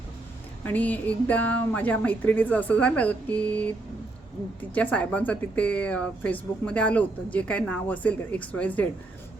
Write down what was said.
आणि एकदा माझ्या मैत्रिणीचं असं झालं की तिच्या साहेबांचं तिथे फेसबुकमध्ये आलं होतं, जे काय नाव असेल XYZ.